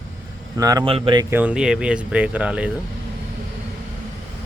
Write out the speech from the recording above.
Normal బ్రేకే ఉంది, ABS brake రాలేదు.